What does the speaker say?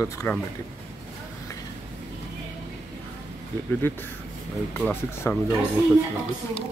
19. ვიყიდით აი კლასიკ 3 და 59.